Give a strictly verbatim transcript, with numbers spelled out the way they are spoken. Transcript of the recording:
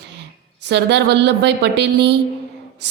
સરદાર વલ્લભભાઈ પટેલની.